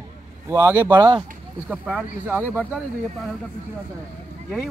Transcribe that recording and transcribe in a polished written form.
वो आगे बढ़ा, इसका पैर जैसे आगे बढ़ता नहीं तो ये पैर हल्का पीछे जाता है, यही।